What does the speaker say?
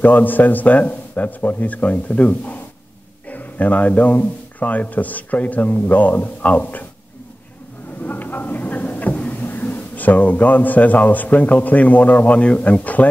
God says that, that's what he's going to do. And I don't try to straighten God out. So God says, I'll sprinkle clean water upon you and cleanse.